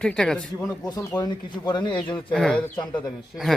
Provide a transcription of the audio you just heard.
ঠিকঠাক আছে। জীবনে গোসল পড়েনি, কিছু পড়েনি, এই জন্য চামটা দেখেন।